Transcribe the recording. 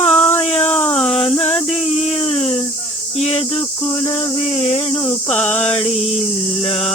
മായാനദിയിൽ Yadukula Venu പാടിയില്ല.